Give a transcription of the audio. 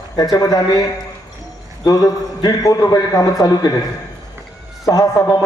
याच्यामध्ये आम्ही जवळजवळ 1.5 कोटी रुपयाची कामं चालू केले. सहा सभा.